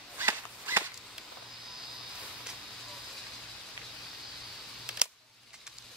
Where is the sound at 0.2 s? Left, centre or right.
Right.